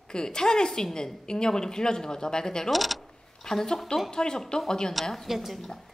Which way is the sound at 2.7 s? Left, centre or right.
Centre.